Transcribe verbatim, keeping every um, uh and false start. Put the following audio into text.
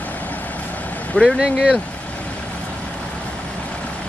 Good evening Gil.